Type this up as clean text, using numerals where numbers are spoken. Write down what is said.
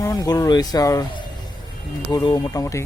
গরু রয়েছে, আর গরু মোটামুটি।